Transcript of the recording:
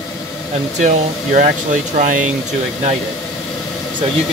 until you're actually trying to ignite it. So you can